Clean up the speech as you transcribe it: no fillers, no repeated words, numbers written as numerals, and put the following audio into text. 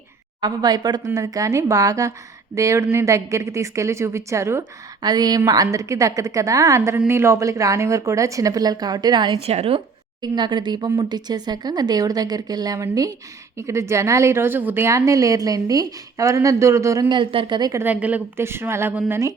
పాప భయపడుతున్నది కానీ బాగా దేవుడిని దగ్గరికి తీసుకెళ్ళి చూపించారు. అది మా అందరికీ దక్కదు కదా, అందరినీ లోపలికి రానివ్వరు కూడా, చిన్నపిల్లలు కాబట్టి రానిచ్చారు. ఇంకా అక్కడ దీపం ముట్టించేసాక ఇంకా దేవుడి దగ్గరికి వెళ్ళామండి. ఇక్కడ జనాలు ఈరోజు ఉదయాన్నే లేరులేండి, ఎవరైనా దూర దూరంగా వెళ్తారు కదా, ఇక్కడ దగ్గరలో గుప్తేశ్వరం అలాగుందని.